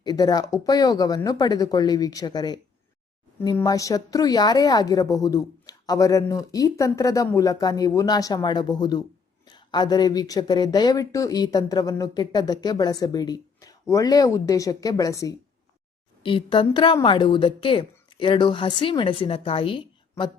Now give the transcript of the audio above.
ಇದರ ಉಪಯೋಗವನ್ನು ಪಡೆದುಕೊಳ್ಳಿ ವೀಕ್ಷಕರೇ. ನಿಮ್ಮ ಶತ್ರು ಯಾರೇ ಆಗಿರಬಹುದು, ಅವರನ್ನು ಈ ತಂತ್ರದ ಮೂಲಕ ನೀವು ನಾಶ ಮಾಡಬಹುದು. ಆದರೆ ವೀಕ್ಷಕರೇ, ದಯವಿಟ್ಟು ಈ ತಂತ್ರವನ್ನು ಕೆಟ್ಟದ್ದಕ್ಕೆ ಬಳಸಬೇಡಿ, ಒಳ್ಳೆಯ ಉದ್ದೇಶಕ್ಕೆ ಬಳಸಿ. ಈ ತಂತ್ರ ಮಾಡುವುದಕ್ಕೆ 2 ಹಸಿ ಮೆಣಸಿನಕಾಯಿ ಮತ್ತು